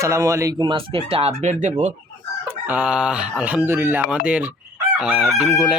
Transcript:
আসসালামু আলাইকুম। আজকে একটা আপডেট দেব। আলহামদুলিল্লাহ আমাদের ডিমগুলো।